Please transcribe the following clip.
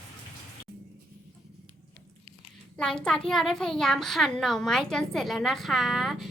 หลังจากที่เราได้พยายามหั่นหน่อไม้จนเสร็จแล้วนะคะ